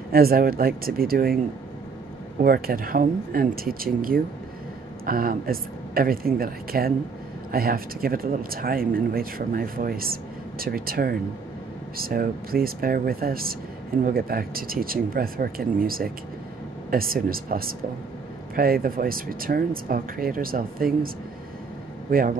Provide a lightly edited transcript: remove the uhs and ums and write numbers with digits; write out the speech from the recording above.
As I would like to be doing work at home and teaching you as everything that I can, I have to give it a little time and wait for my voice to return. So please bear with us, and we'll get back to teaching breathwork and music as soon as possible. Pray the voice returns, all creators, all things. We are.